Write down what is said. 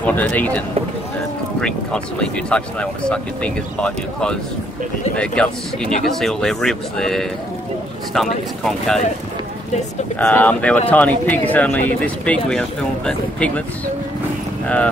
Want to eat and drink constantly. If you touch them, they want to suck your fingers, bite your clothes, their guts in, you can see all their ribs, their stomach is concave. There were tiny pigs, only this big. We have filmed that piglets.